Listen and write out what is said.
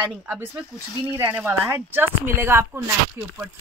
अब इसमें कुछ भी नहीं रहने वाला है, जस्ट मिलेगा आपको नेक के ऊपर।